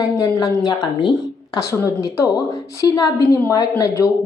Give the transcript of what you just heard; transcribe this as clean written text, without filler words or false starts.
Ginanyan lang niya kami. Kasunod nito, sinabi ni Mark na joke.